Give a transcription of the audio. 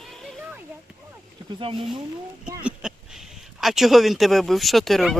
Ти казав, ну-ну-ну. А чого він тебе бив? Що ти робив?